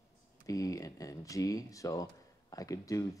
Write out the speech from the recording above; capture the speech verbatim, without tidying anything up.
B and N G. So I could do